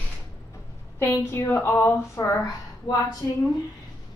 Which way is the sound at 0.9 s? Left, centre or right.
Left.